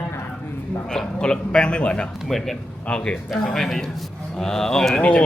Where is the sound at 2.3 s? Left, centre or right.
Centre.